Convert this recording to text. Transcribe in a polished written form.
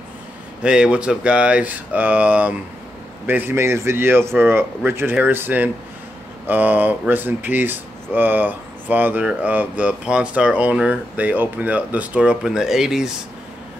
Hey, what's up, guys? Basically making this video for Richard Harrison, rest in peace, father of the Pawn Star owner. They opened up the store up in the 80s.